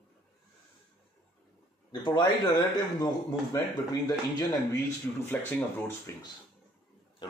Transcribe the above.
They provide relative movement between the engine and wheels due to flexing of road springs.